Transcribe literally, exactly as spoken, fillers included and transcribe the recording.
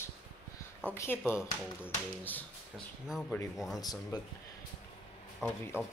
I'll keep a hold of these, 'cause nobody wants them, but I'll be, I'll